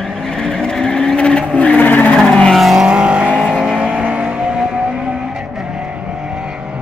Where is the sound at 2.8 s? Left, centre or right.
Centre.